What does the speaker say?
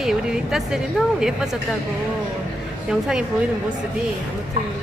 우리 리타쌤이 너무 예뻐졌다고 영상에 보이는 모습이 아무튼.